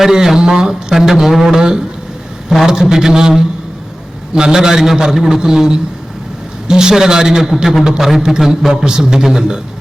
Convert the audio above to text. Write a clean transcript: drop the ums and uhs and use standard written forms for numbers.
അമ്മ തന്റെ മോളോട് പ്രാർത്ഥിപ്പിക്കുന്നതും നല്ല കാര്യങ്ങൾ പറഞ്ഞു കൊടുക്കുന്നതും ഈശ്വര കാര്യങ്ങൾ കുട്ടിയെ കൊണ്ട് പറയിപ്പിക്കുന്നതും ഡോക്ടർ ശ്രദ്ധിക്കുന്നുണ്ട്.